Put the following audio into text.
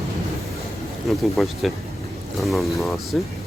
Ну, тут бачите ананаси.